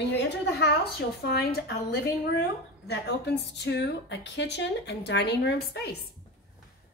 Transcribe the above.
When you enter the house, you'll find a living room that opens to a kitchen and dining room space.